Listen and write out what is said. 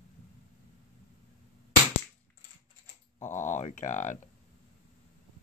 Oh, God.